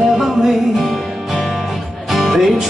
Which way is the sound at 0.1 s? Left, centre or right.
Centre.